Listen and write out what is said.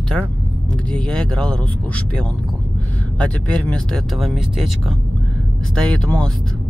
Где я играла русскую шпионку. А теперь вместо этого местечка стоит мост.